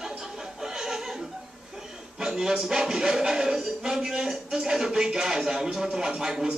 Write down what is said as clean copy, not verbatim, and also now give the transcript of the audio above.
But New York City, rugby, rugby, man, those guys are big guys. We're talking about Tiger Woods.